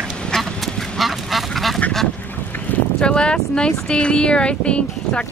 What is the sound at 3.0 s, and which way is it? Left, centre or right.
Speech, centre.